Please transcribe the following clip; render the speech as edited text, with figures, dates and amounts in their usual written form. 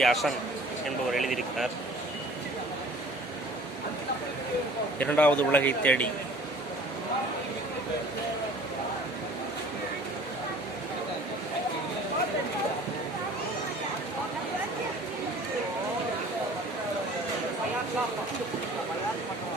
அசன் என்பவர் எழுதியிருக்கிறார். இரண்டாவது உலகை தேடி.